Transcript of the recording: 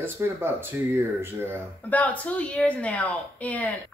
It's been about 2 years, yeah. About 2 years now, and